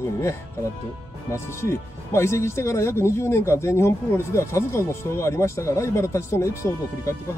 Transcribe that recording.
ふうにね、語ってますし、まあ、移籍してから約20年間全日本プロレスでは数々の死闘がありましたが、ライバルたちとのエピソードを振り返ってください。